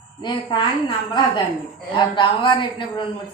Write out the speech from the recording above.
నేను కానీ నమ్మలా దాన్ని. అప్పుడు అమ్మవారిని పెట్టినప్పుడు 2-3.